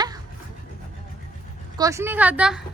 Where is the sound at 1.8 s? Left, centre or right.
Centre.